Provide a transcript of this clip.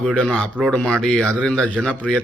ವಿಡಿಯೋನ ಅಪ್ಲೋಡ್ ಮಾಡಿ ಅದರಿಂದ ಜನಪ್ರಿಯತೆ.